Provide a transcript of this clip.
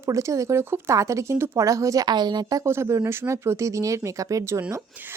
পড়েছি, তাতে করে খুব তাড়াতাড়ি কিন্তু পরা হয়ে যায় আইলাইনারটা কোথাও বেরোনোর সময় প্রতিদিনের মেকআপের জন্য।